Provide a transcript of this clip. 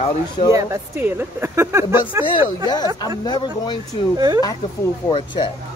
Reality show. Yeah, but still. But still, yes, I'm never going to act a fool for a check.